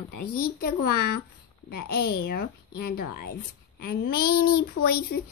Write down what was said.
The heat, the ground, the air, and the ice, and many places.